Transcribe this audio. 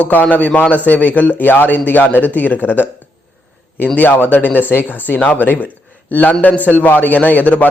விமான சேவைகள் ஏர் India நிறுத்தியிருக்கிறது. India வந்தடைந்த ஷேக் ஹசீனா விரைவில் லண்டன் செல்வார் என.